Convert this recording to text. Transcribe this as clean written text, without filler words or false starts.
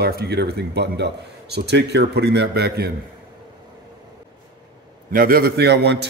after you get everything buttoned up. So take care putting that back in. Now, the other thing I want